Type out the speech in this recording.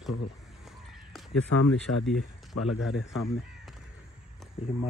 तो ये सामने शादी वाला घर है सामने। ये।